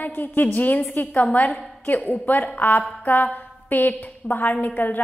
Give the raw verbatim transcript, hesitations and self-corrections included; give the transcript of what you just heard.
कि, कि जीन्स की कमर के ऊपर आपका पेट बाहर निकल रहा।